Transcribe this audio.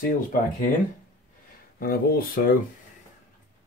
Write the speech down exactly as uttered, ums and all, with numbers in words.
Seals back in, and I've also